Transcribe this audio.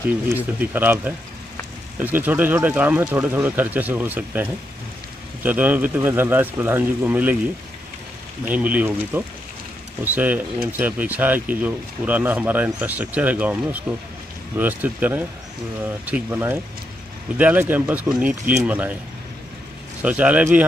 की भी स्थिति खराब है। इसके छोटे छोटे काम हैं, थोड़े थोड़े खर्चे से हो सकते हैं। 14वें वित्त में धनराशि प्रधान जी को मिलेगी, नहीं मिली होगी तो उससे इनसे अपेक्षा है कि जो पुराना हमारा इंफ्रास्ट्रक्चर है गांव में उसको व्यवस्थित करें, ठीक बनाएं, विद्यालय कैंपस को नीट क्लीन बनाएं, शौचालय भी।